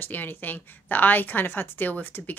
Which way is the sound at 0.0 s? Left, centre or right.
Left.